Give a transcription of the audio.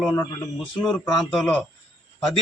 ఉన్నటువంటి ముసునూరు ప్రాంతంలో 10